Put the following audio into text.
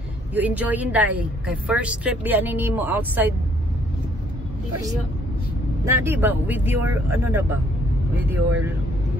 You enjoy, Inday. Kay first trip biya ni nimo outside. First, na di ba with your ano na ba? With your